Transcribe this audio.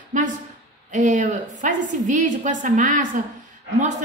Mas faz esse vídeo com essa massa, mostra.